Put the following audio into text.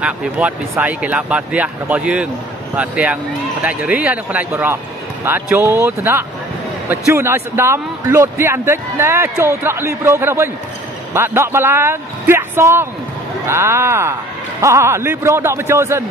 អភិវឌ្ឍវិស័យកីឡាបាល់ទះរបស់យើង បាទ ទាំងផ្នែកនារីហើយនិងផ្នែកបុរស។ បាទ ចូលថ្នាក់បញ្ជូនឲ្យស្ដាំ លោតទៀបន្តិចណែ ចូលថ្នាក់លីប្រូខាងវិញ បាទ ដកមកឡើងផ្ទះសង បាទ លីប្រូដកមកចូលសិន។